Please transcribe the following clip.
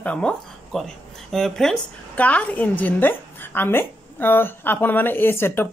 କାମ କରେ। Friends, car ଇଞ୍ଜିନରେ ଆମେ ଆପଣମାନେ ଏ ସେଟଅପ୍।